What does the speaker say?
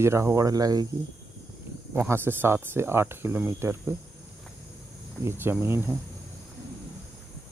खजुराहोगढ़ लगेगी, वहाँ से 7 से 8 किलोमीटर पे ये ज़मीन है।